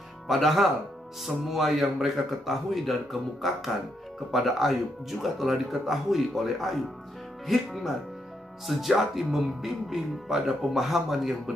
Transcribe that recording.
Padahal semua yang mereka ketahui dan kemukakan kepada Ayub juga telah diketahui oleh Ayub. Hikmat sejati membimbing pada pemahaman yang benar.